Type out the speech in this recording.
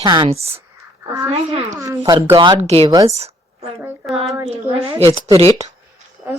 Hands. Of my hands. For God gave us For God gave us a spirit. A